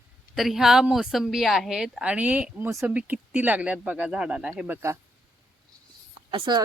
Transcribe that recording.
तर ह्या मोसंबी आहेत आणि मोसंबी किती लागल्यात बघा झाडाला. हे बघा, असं.